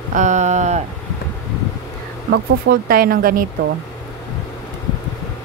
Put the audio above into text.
Magfo-fold tayo ng ganito.